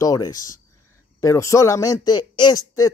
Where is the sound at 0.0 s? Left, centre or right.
Centre.